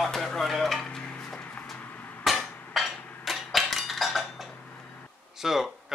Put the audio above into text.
Knock that right out. So, got